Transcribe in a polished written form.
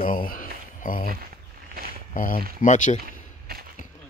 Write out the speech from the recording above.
Mache.